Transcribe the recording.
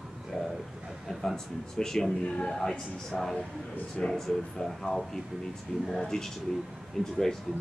Advancement, especially on the IT side, in terms of how people need to be more digitally integrated in.